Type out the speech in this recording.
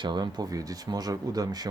Chciałem powiedzieć, może uda mi się.